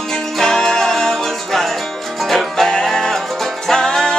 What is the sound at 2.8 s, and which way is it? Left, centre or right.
Music, centre.